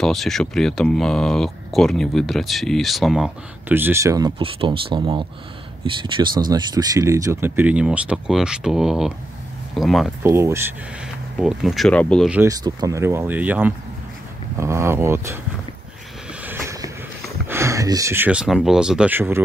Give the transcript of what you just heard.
Пытался еще при этом корни выдрать и сломал. То есть здесь я на пустом сломал. Если честно, значит, усилие идет на передний мост такое, что ломает полуось. Вот. Ну, вчера была жесть, тут понарывал я ям. А вот. Если честно, была задача вырывать.